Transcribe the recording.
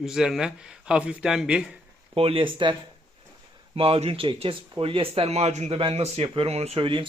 Üzerine hafiften bir polyester macun çekeceğiz. Polyester macunu da ben nasıl yapıyorum onu söyleyeyim.